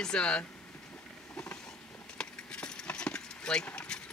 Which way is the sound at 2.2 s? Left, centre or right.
Centre.